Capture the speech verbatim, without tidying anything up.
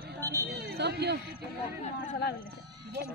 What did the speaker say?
सक्यो।